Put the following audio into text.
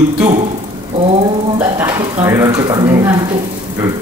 Two. Oh, nggak takut kamu? Ayo, aku takut. Ngantuk. Good.